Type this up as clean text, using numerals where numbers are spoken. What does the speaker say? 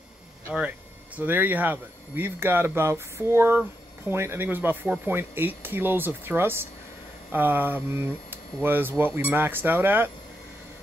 All right, so there you have it. We've got about I think it was about 4.8 kilos of thrust was what we maxed out at.